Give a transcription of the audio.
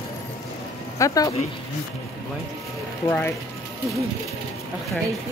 I thought. Right. Okay.